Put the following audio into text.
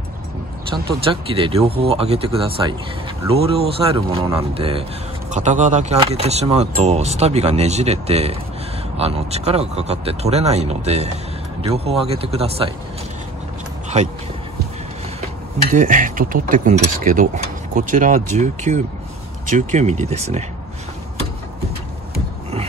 ちゃんとジャッキで両方上げてください。ロールを押さえるものなんで、片側だけ上げてしまうとスタビがねじれて、力がかかって取れないので、両方上げてください。はい。で、取っていくんですけど、こちらは19ミリですね。